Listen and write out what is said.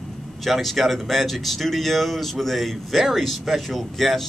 Johnny Scott in the Magic Studios with a very special guest.